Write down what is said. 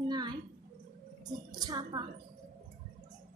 Nine. The chopper.